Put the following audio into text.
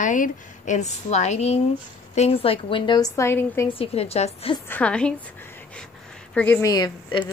And sliding things like window sliding things, so you can adjust the size. Forgive me if